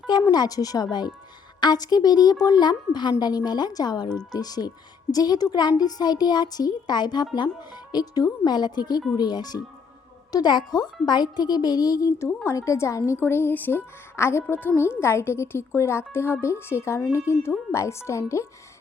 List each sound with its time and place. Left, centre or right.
0.2 s a woman's voice: left
13.1 s speech: left